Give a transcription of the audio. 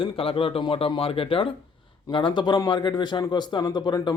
Kalakada tomato market yard. ఇంకా Anantapuram market విషయానికి వస్తే అనంతపురం.